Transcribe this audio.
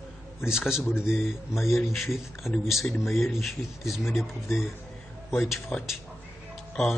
We discussed about the myelin sheath, and we said myelin sheath is made up of the white fat.